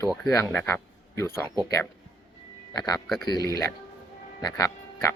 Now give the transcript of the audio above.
ตัวเครื่องนะครับอยู่ 2 โปรแกรม นะครับก็คือ Relax นะครับกับ